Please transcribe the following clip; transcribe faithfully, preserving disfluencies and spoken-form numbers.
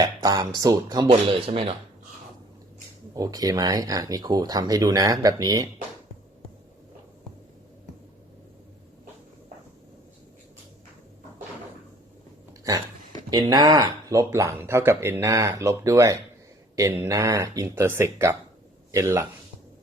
ตามสูตรข้างบนเลยใช่ไหมเนาะ โอเคไหมอ่ะนี่ครูทำให้ดูนะแบบนี้ อ่ะ n หน้าลบหลังเท่ากับ n หน้าลบด้วย n หน้า intersect กับ n หลัง